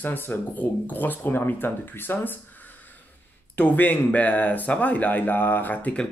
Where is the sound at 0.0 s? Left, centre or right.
Left.